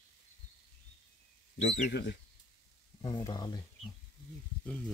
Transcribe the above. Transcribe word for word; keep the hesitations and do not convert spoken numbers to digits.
Do ki khde. Omo ra le.